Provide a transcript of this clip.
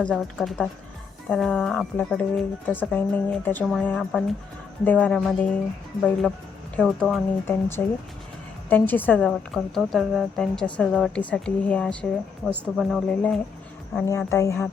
सजावट करतात. तर आपल्याकडे तसं काही नाही आहे, त्याच्यामुळे आपण देव्हाऱ्यामध्ये बैल ठेवतो आणि त्यांची सजावट करतो. तर त्यांच्या सजावटीसाठी हे असे वस्तू बनवलेले आहे. आणि आता ह्या.